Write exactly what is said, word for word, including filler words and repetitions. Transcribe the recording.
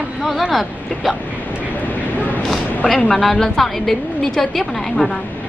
Nó rất là tiết kiệm. Còn em mình bảo là lần sau lại đến đi chơi tiếp này, anh bảo là.